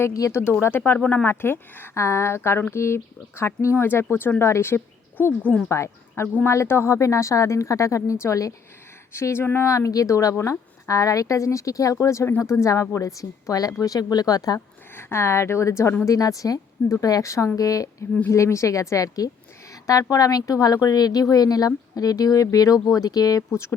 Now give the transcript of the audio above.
গিয়ে তো দৌড়াতে পারবো না মাঠে, কারণ কি খাটনি হয়ে যায় প্রচণ্ড, আর এসে খুব ঘুম পায়, আর ঘুমালে তো হবে না, সারাদিন খাটাখাটনি চলে, সেই জন্য আমি গিয়ে দৌড়াবো না। আর আরেকটা জিনিস কি খেয়াল করেছো, আমি নতুন জামা পরেছি, পয়লা বৈশাখ বলে কথা, আর ওদের জন্মদিন আছে, দুটো একসঙ্গে মিলেমিশে গেছে আর কি। তারপর আমি একটু ভালো করে রেডি হয়ে নিলাম, রেডি হয়ে বেরোবো। ওদিকে পুচকু।